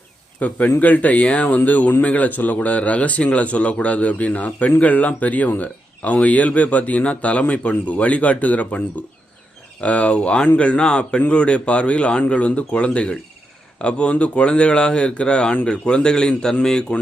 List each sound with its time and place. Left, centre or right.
0.3 s a man's voice: left
9.8 s a man's voice: left